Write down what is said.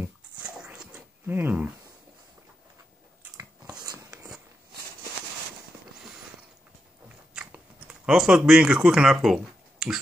I thought being a cooking apple is